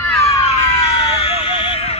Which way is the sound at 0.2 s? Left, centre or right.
Left.